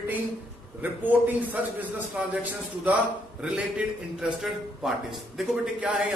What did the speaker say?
Reporting such business transactions to the related interested parties. देखो बेटे क्या है।